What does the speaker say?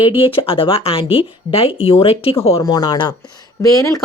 ADH അഥവാ anti dye യൂററ്റിക് ഹോർമോണാണ്. വേനൽ.